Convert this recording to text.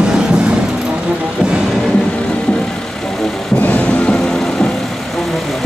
(no speech)